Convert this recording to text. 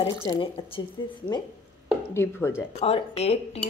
हमारे चने अच्छे से इसमें डीप हो जाए। और 1 टी।